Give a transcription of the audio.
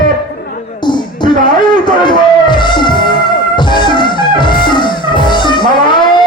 বিদায় করে দেবো। মামা।